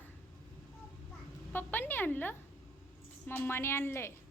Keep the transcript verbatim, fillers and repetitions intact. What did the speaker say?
पप्पांनी आणलं? मम्माने आणलंय.